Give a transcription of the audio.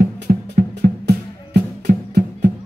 (no speech)